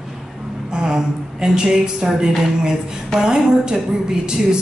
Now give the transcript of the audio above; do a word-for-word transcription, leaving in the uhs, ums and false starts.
Um, and Jake started in with, when I worked at Ruby Tuesday,